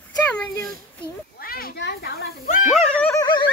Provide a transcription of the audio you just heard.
这么六点。成章走啦，成章。